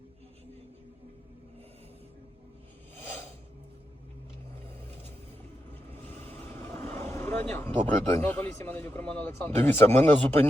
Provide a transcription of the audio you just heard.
Доброго дня. Добрий день. Капрал поліції Манилюк Роман Олександрович. Дивіться, мене зупиняють.